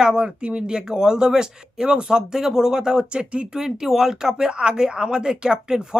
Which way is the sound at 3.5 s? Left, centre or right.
Centre.